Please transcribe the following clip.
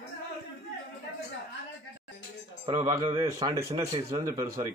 இப்போ நம்ம பார்க்குறது ஸ்டாண்டு சின்ன சைஸ்லேருந்து பெருசு வரைக்கும்.